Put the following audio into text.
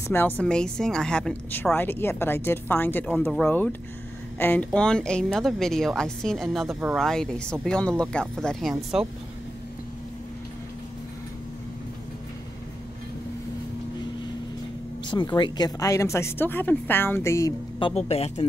Smells amazing. I haven't tried it yet, but I did find it on the road. And on another video, I seen another variety, so be on the lookout for that hand soap. Some great gift items. I still haven't found the bubble bath in